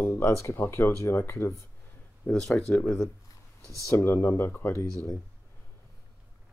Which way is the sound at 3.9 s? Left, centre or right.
Left.